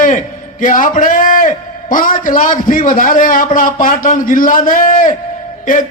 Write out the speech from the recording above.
કે આપણે 5 લાખથી વધારે આપણા પાટણ જિલ્લાને એ.